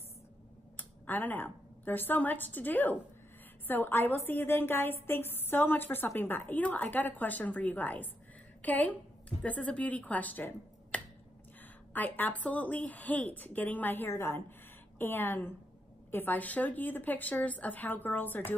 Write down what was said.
I don't know. There's so much to do. So I will see you then, guys. Thanks so much for stopping by. You know what? I got a question for you guys. Okay? This is a beauty question. I absolutely hate getting my hair done. And if I showed you the pictures of how girls are doing